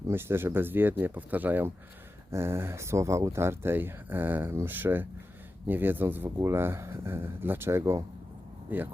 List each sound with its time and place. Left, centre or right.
0.1 s speech: right